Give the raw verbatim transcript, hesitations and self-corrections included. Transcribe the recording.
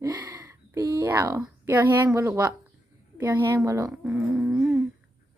เปรี้ยว เปรี้ยวแห้งบ่ลูกบ่ เปรี้ยวแห้งบ่ลูกอืม